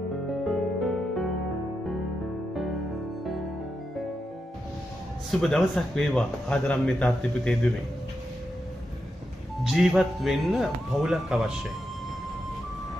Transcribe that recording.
සුබ දවසක් වේවා ආදරම්මේ තාත්තේ පුතේ දුවේ. ජීවත් වෙන්න පවුලක් අවශ්‍යයි.